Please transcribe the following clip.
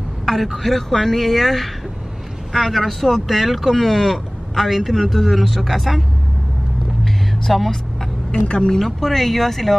A recoger a Juan y ella agarró su hotel como a 20 minutos de nuestra casa. So, vamos en camino por ellos y luego.